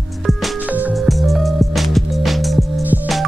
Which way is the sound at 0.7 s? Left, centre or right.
Right.